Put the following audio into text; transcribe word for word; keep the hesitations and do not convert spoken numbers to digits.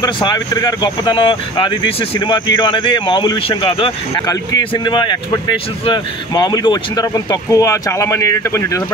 సావిత్రి గారి గొప్పతనం అది తీసి సినిమా తీయడం అనేది మామూలు విషయం కాదు. కల్కి సినిమా ఎక్స్పెక్టేషన్స్ మామూలుగా వచ్చిన తర్వాత కొంచెం తక్కువ, చాలా మంది ఏంటంటే కొంచెం డిసప్పాయింట్.